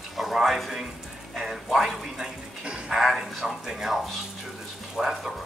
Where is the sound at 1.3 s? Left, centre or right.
Centre.